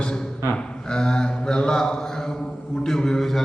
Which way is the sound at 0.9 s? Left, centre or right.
Left.